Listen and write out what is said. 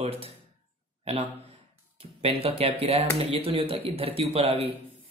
Earth, है ना। Pen का कैप गिराया हमने, ये तो नहीं होता कि धरती ऊपर आ गई।